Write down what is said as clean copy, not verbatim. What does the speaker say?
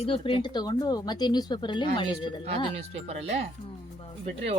ಇದು ಪ್ರಿಂಟ್ ತಗೊಂಡು ಮತ್ತೆ ನ್ಯೂಸ್ ಪೇಪರ್ ಅಲ್ಲಿ ಮಾಡಿರೋದಲ್ವಾ? ಅದು ನ್ಯೂಸ್ ಪೇಪರಲ್ಲೇ ಬಿಟ್ರೆ.